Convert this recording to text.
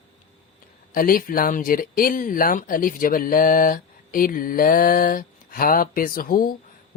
আলিফ লাম জের ইল, লাম আলিফ জবর লা, ইল্লা, হা পেশ হু।